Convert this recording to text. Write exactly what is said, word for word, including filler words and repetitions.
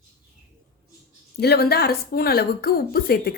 இதில் வந்து அரை ஸ்பூன் அளவுக்கு உப்பு சேர்த்துக்கிறேன்.